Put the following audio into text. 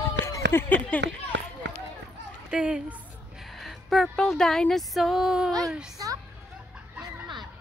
This purple dinosaurs. Wait, stop. Never mind.